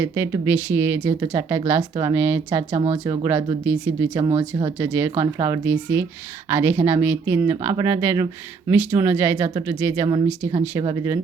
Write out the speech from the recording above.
একটু বেশি, যেহেতু 4টা গ্লাস, তো আমি 4 চামচ গুঁড়া দুধ দিয়েছি, 2 চামচ হচ্ছে যে কর্নফ্লাওয়ার দিয়েছি। আর এখানে আমি আপনাদের মিষ্টি অনুযায়ী যতটুকু যে যেমন মিষ্টি খান সেভাবে দেবেন।